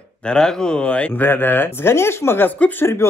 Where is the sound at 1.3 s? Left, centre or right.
Left.